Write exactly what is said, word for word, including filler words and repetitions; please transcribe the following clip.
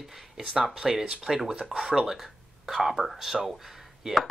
It's not plated, it's plated with acrylic copper. So yeah.